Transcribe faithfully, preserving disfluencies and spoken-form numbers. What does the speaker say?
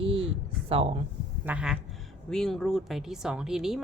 ที่สองนะคะ วิ่งรูดไปที่สองทีนี้